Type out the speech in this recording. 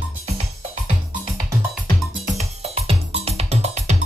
(no speech)